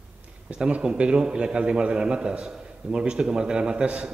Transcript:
Estamos con Pedro, el alcalde de Mar de las Matas. Hemos visto que Mar de las Matas